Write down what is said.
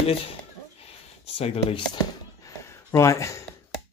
To say the least. Right.